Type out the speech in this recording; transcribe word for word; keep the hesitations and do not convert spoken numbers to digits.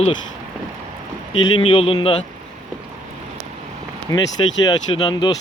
Olur. İlim yolunda, mesleki açıdan dost.